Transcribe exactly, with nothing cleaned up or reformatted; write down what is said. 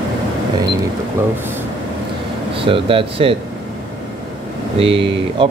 And you need to close. So that's it. The